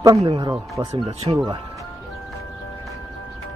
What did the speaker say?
빵 등 하러 왔습니다. 친구가.